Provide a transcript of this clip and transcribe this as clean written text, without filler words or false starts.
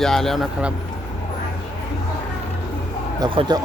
ยาแล้วนะครับ เราก็จะ